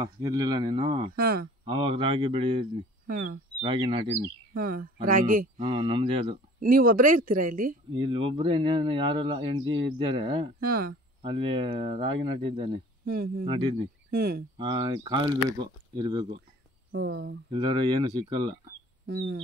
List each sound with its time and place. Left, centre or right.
0.0 s speech: centre
1.1 s speech: right
1.6 s speech: centre
5.0 s speech: right
5.7 s speech: centre
6.6 s speech: right
8.0 s speech: centre
10.6 s speech: right
11.2 s speech: centre
13.0 s speech: right
13.5 s speech: centre
16.9 s speech: right
17.5 s speech: centre
19.0 s speech: right